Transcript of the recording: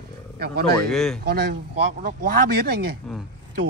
Con này ghê. Con này nó quá biến anh nhỉ. Ừ.